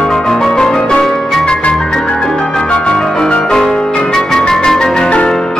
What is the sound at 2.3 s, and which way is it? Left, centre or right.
Music, centre.